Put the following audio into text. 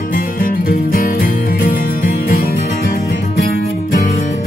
(no speech)